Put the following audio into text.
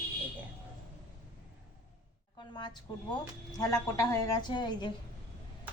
এই দেখো। এখন মাছ কুটবো, হেলা কোটা হয়ে গেছে, এই যে।